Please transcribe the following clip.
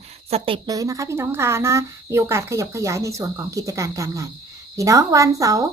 สเต็ปเลยนะคะ พี่น้องค่ะนะมีโอกาสขยับขยายในส่วนของกิจการการงาน พี่น้องวันเสาร์